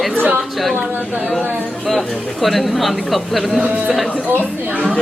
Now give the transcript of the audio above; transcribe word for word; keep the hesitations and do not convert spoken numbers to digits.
Et kokacak. Bu arada evet. Bu da Kore'nin handikaplarından bir tanesi. Olsun ya.